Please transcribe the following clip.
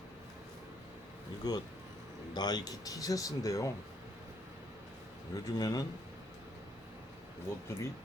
이거 나이키 티셔츠인데요. 요즘에는 옷들이.